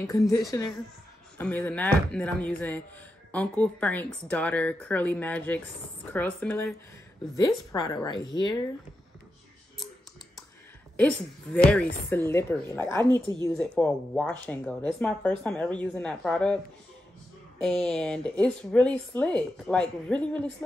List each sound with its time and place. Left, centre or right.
0.3 s speech: centre
11.0 s speech: centre
13.0 s a woman's voice: centre
13.6 s speech: centre
17.6 s speech: centre